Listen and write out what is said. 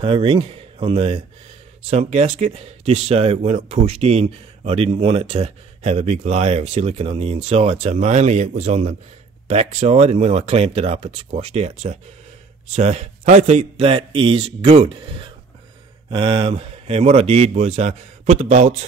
O-ring on the sump gasket, just so when it pushed in, I didn't want it to have a big layer of silicone on the inside. So mainly it was on the back side, and when I clamped it up, it squashed out. So hopefully that is good. And what I did was put the bolts.